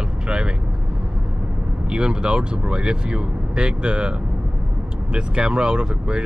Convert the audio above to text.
Self-driving, even without supervisor. If you take this camera out of equation.